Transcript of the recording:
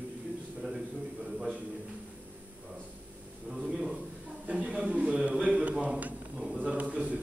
Підпис, порядок строки передбачені КАС. Зрозуміло? Тоді ми виклик вам, ну, ви зараз розписуєте.